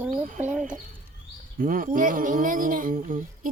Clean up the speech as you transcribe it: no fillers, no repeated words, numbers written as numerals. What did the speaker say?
പുളിയുണ്ട്.